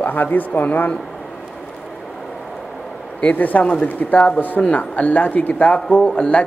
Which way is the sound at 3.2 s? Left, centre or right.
Left.